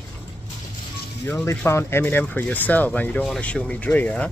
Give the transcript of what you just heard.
You only found Eminem for yourself and you don't want to show me Dre, huh?